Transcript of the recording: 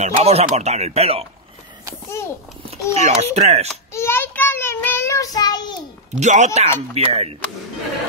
Nos vamos a cortar el pelo. Sí. Los tres. Y hay caramelos ahí. Yo también.